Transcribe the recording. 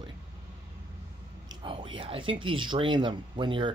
Oh yeah, I think these drain them when you're